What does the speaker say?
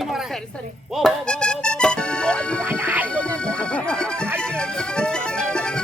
சரி சரி. ஓ ஓ ஓ ஓ ஓ. ஐயோ, ஐயோ, ஐயோ.